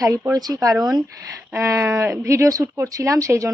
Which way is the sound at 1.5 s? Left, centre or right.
Right.